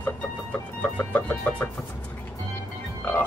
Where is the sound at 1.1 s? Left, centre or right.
Left.